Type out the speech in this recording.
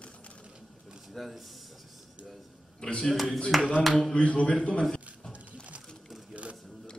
Felicidades. Felicidades. Recibe ciudadano Luis Roberto Mantilla.